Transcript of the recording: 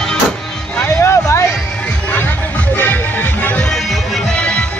भाई ओ भाई।